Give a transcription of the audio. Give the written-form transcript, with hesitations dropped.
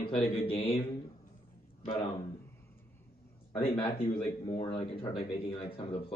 Played a good game, but I think Matthew was like more like in charge of like making like some of the